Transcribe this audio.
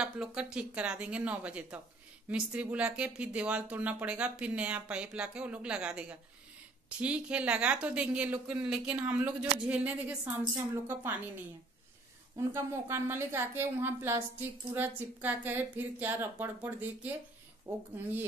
आप लोग का ठीक करा देंगे 9 बजे तक। मिस्त्री बुला के फिर दीवार तोड़ना पड़ेगा, फिर नया पाइप ला के वो लोग लगा देगा। ठीक है, लगा तो देंगे, लेकिन हम लोग जो झेलने देंगे शाम से हम लोग का पानी नहीं है। उनका मकान मालिक आके वहाँ प्लास्टिक पूरा चिपका के फिर क्या रबड़ उबड़ दे के वो ये।